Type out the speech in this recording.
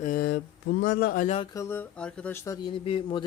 Bunlarla alakalı arkadaşlar yeni bir model.